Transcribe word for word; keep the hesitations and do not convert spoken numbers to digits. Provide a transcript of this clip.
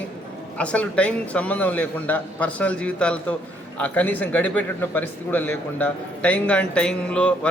అసలు టైం సంబంధం లేకుండా, పర్సనల్ జీవితాలతో ఆ కనీసం గడిపేటటువంటి పరిస్థితి కూడా లేకుండా, టైం కాని టైంలో.